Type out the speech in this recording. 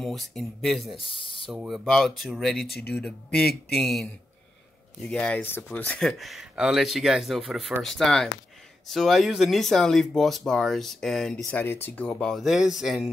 Almost in business. So we're about to ready to do the big thing. You guys suppose I'll let you guys know for the first time. So I used the Nissan Leaf Busbars and decided to go about this, and